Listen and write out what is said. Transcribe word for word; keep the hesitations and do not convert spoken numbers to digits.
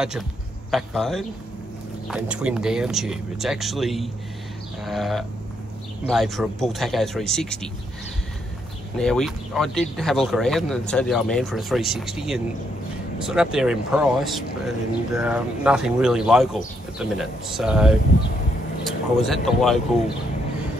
Larger backbone and twin down tube. It's actually uh, made for a Bultaco three sixty. Now we, I did have a look around and said the old man for a three sixty, and it's sort of up there in price, and um, nothing really local at the minute. So I was at the local